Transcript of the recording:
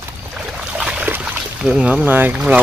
Lương hôm nay cũng lâu.